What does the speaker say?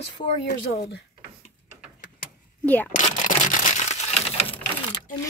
Was 4 years old. Yeah. I mean,